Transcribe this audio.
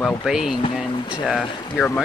Well-being and your emotions.